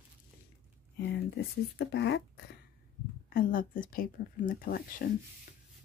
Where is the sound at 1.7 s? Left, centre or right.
Left.